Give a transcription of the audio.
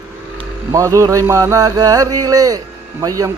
மதுரை மாநகரிலே மையம்.